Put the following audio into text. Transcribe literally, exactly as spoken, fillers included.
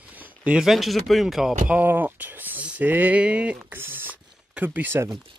The Adventures of Boomcar, part six. Could be seven.